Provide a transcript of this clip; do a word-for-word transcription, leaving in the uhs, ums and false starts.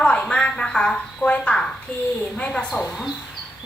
ร่อยมากนะคะ กล้วยตากที่ไม่ผสม